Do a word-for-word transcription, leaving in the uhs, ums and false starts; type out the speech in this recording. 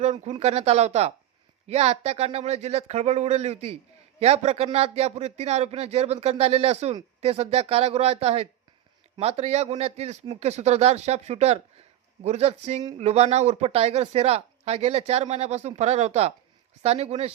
खून करण्यात आला होता. या हत्याकांडामुळे जिल्ह्यात खळबळ उडाली होती. या प्रकरणात यापूर्वी तीन आरोपींना जेरबंद करण्यात आलेले असून ते सध्या कारागृहात आहेत. मात्र या गुन्ह्यातील मुख्य सूत्रधार शार्प शूटर गुरजंत सिंग लुबाना उर्फ टायगर सेरा हा गेल्या चार महिन्यापासून फरार होता. स्थानिक गुन्हे.